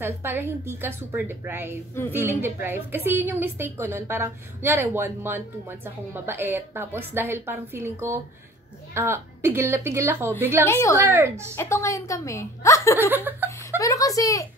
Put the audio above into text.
Para hindi ka super deprived. Feeling deprived. Kasi yun yung mistake ko nun. Parang, kunyari, 1 month, 2 months akong mabait. Tapos, dahil parang feeling ko, pigil na pigil ako, biglang Ngayon, splurge! Eto ngayon kami. Pero kasi,